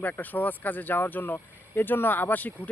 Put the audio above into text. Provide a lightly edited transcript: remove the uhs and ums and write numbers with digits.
একটা সহজ কাজে যাওয়ার জন্য। এর জন্য আবাসিক হোটেল।